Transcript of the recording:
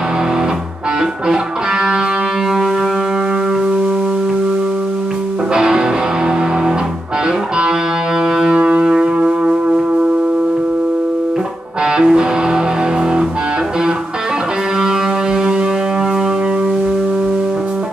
(no speech)